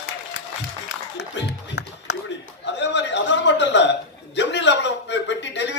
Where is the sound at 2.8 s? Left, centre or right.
Left.